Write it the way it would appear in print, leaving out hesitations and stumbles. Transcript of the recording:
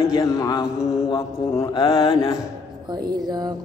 جمعه وقرآنه. فإذا.